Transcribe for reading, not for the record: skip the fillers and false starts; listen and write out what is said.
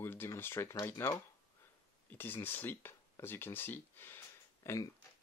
We'll demonstrate right now. It is in sleep, as you can see, and